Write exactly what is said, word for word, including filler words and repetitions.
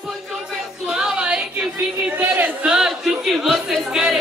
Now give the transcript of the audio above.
Porque o pessoal aí que fica interessante o que vocês querem.